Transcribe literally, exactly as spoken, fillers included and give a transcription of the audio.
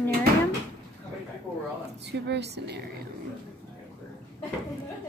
Cinereum? Tuber cinereum.